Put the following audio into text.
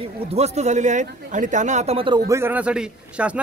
उद्ध्वस्त झालेली आहेत आणि त्यांना आता मात्र उभे करण्यासाठी शासना.